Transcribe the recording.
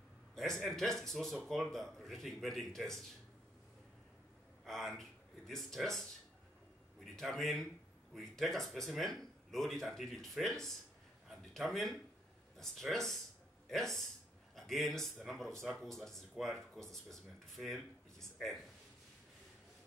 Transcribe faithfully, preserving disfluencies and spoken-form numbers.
The S N test is also called the rotating bending test. And in this test, we determine, we take a specimen, load it until it fails, and determine the stress S against the number of cycles that is required to cause the specimen to fail, which is N.